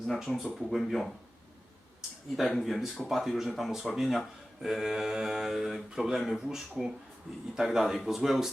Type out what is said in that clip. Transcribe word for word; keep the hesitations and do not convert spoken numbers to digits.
Znacząco pogłębiona. I tak jak mówiłem, dyskopatie, różne tam osłabienia, e, problemy w łóżku i, i tak dalej, bo złe.